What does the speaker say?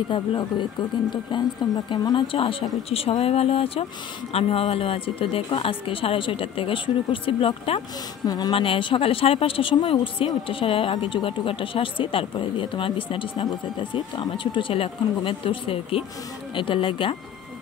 Blog with cooking. তো friends, তোমরা কেমন আছো? আশা করছি সবাই ভালো আছো, আমিও ভালো আছি। তো দেখো, আজকে 6:30টার থেকে শুরু করছি ব্লগটা। মানে সকালে 5:30টার সময় উঠছি, উঠতে সারে আগে জোগা টোগাটা সারছি, তারপরে দিয়ে তোমার বিছনা টিছনা গোছাইতেছি। তো আমার ছোটো ছেলে এখন ঘুমের তুলছে আর কি, এটা লাগা।